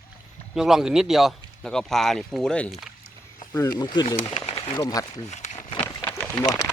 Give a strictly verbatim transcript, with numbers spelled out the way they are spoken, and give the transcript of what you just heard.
ยกร่องขึ้นนิดเดียว แล้วก็พานี่ปูได้นี่ มันมันขึ้นเลยมันลมพัดอืม เห็นบ่